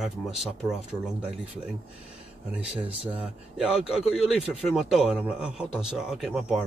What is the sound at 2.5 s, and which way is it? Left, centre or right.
Speech, right.